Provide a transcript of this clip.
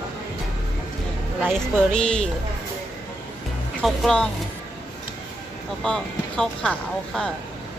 ไรซ์เบอร์รี่ ข้าวกล้อง แล้วก็ข้าวขาวค่ะ